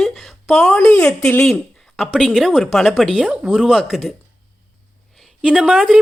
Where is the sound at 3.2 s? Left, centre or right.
Centre.